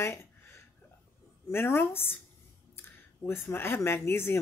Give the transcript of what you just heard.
Minerals with my, I have magnesium.